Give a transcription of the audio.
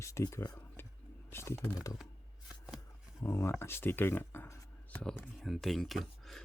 Sticker. Sticker ba to? Oo nga, sticker nga. So, yan, thank you.